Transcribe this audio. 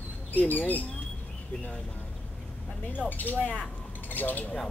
อิ่มไง กินอะไรมา มันไม่หลบด้วยอ่ะ ยอมให้จับ